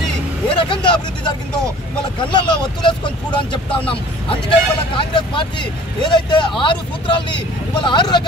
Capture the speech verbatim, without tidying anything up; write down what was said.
ఏ రకంగా అభివృద్ధి జరిగిందో ఇవాళ కళ్ళల్లో ఒత్తులేసుకొని చూడని చెప్తా ఉన్నాం. అందుకే ఇవాళ కాంగ్రెస్ పార్టీ ఏదైతే ఆరు సూత్రాల్ని ఇవాళ ఆరు రకాల.